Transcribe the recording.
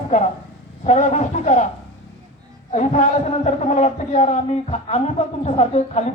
करा, सगळ्या गोष्टी करा. इथे आल्याच्या नंतर तुम्हाला वाटतं की यार, आम्ही पण तुमच्यासारखे खाली.